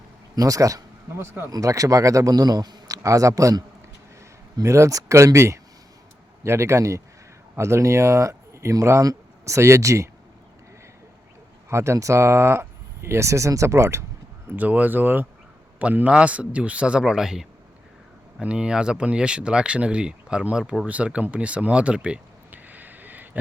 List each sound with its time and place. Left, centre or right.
0.3 s speech: right
1.1 s speech: right
1.5 s speech: right
2.3 s speech: right
2.9 s a man's voice: right
4.6 s speech: right
11.7 s speech: right
14.5 s speech: right
20.8 s a sound: centre